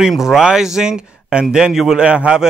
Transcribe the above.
Rising, and then you will have